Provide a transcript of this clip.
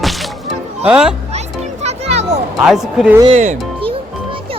에? 아이스크림 사주라고. 아이스크림. 기분 풀어줘.